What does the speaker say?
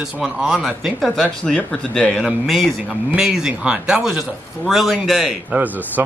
This one on. I think that's actually it for today. An amazing, amazing hunt. That was just a thrilling day. That was just so